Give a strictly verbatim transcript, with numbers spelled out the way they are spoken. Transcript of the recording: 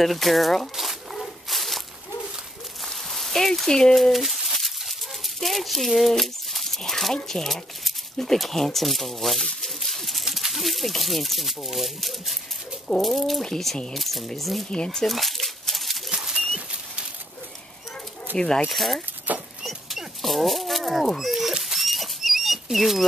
Little girl. There she is. There she is. Say hi, Jack. You big handsome boy. You big handsome boy. Oh, he's handsome. Isn't he handsome? You like her? Oh. You